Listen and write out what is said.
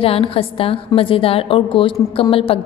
रान खस्ता, मज़ेदार और गोश्त मुकम्मल पक।